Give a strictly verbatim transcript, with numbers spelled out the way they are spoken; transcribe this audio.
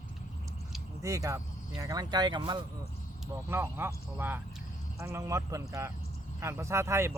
บางทีกับเนี่ยกำลังใจกับมา บอกน้องเนาะเพราะว่า ทางน้องมอสเพิ่นก็อ่านภาษาไทย